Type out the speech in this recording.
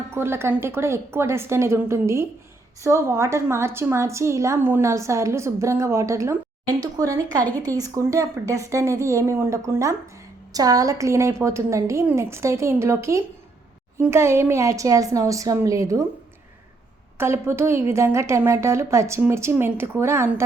ఆకుకూరల కంటే కూడా ఎక్కువ డస్ట్ అనేది ఉంటుంది. సో వాటర్ మార్చి మార్చి ఇలా 3-4 సార్లు శుభ్రంగా వాటర్లో మెంతికూరని కడిగి తీసుకుంటే అప్పుడు డస్ట్ అనేది ఏమీ ఉండకుండా చాలా క్లీన్ అయిపోతుందండి. నెక్స్ట్ అయితే ఇందులోకి ఇంకా ఏమి యాడ్ చేయాల్సిన అవసరం లేదు. కలుపుతూ ఈ విధంగా టమాటాలు, పచ్చిమిర్చి, మెంతికూర అంతా.